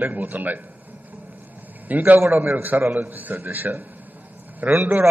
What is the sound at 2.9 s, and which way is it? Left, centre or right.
A man's voice, right.